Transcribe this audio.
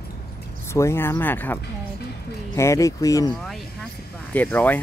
สวยงามมากครับ แฮร์รี่ควีน 150 บาท 700